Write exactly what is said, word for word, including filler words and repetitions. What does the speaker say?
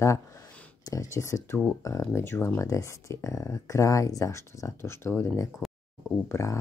Da će se tu među vama desiti kraj. Zašto? Zato što ovdje neko u braku.